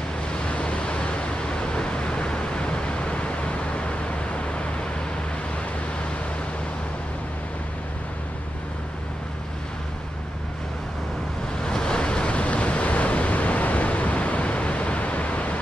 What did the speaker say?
(no speech)